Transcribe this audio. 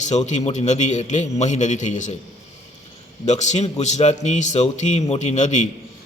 સૌથી મોટી નદી એટલે મહી નદી થઈ જશે. દક્ષિણ ગુજરાતની સૌથી મોટી નદી.